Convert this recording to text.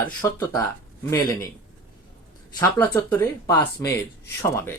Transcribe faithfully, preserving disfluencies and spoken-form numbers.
সত্যতা মেলেনি। শাপলা চত্বরে পাঁচ মের সমাবেশ।